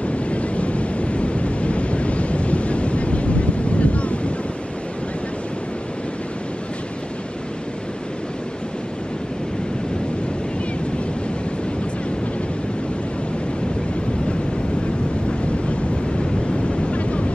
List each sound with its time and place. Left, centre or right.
0.0 s waves: left
16.8 s vehicle: left